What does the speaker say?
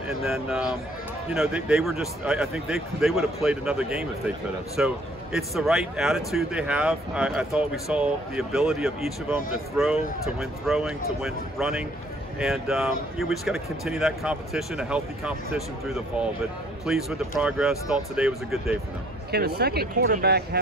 And then, you know, they were just, I think they would have played another game if they could have. So it's the right attitude they have. I thought we saw the ability of each of them to throw, to win throwing, to win running. And we just got to continue that competition, a healthy competition through the fall. But pleased with the progress. Thought today was a good day for them. Can a second quarterback have